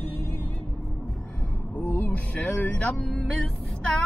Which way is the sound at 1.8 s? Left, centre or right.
Left.